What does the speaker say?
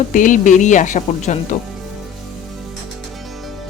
তেল বেরিয়ে আসা পর্যন্ত।